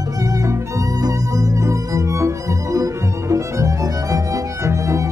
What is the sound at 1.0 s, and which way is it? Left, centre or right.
Violin, right.